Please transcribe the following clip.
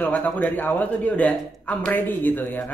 Kalau kataku dari awal tuh dia udah I'm ready gitu ya kan.